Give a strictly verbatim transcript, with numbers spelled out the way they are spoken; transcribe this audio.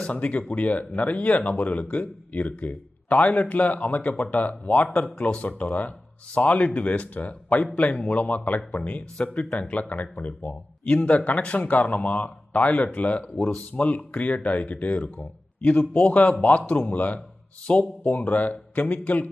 சந்திக்கக்கூடிய நிறைய நபர்களுக்கு இருக்குது. டாய்லெட்டில் அமைக்கப்பட்ட வாட்டர் க்ளோசெட்டோட சாலிட் வேஸ்ட்டை பைப்லைன் மூலமாக கலெக்ட் பண்ணி செப்டிக் டேங்க்கில் கனெக்ட் பண்ணியிருப்போம். இந்த கனெக்ஷன் காரணமாக டாய்லெட்டில் ஒரு ஸ்மெல் கிரியேட் ஆகிக்கிட்டே இருக்கும். இது போக பாத்ரூமில் சோப் போன்ற கெமிக்கல்.